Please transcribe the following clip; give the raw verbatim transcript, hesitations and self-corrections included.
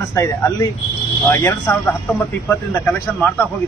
ಕಾಣಿಸ್ತಾ ಇದೆ. ಅಲ್ಲಿ ಎರಡ್ ಸಾವಿರದ ಹತ್ತೊಂಬತ್ತು ಇಪ್ಪತ್ತರಿಂದ ಕಲೆಕ್ಷನ್ ಮಾಡ್ತಾ ಹೋಗಿದ್ದಾರೆ.